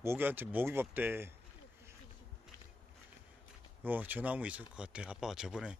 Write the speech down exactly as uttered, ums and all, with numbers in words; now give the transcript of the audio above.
모기한테 모기밥 대. 어, 저 나무 있을 것 같아. 아빠가 저번에.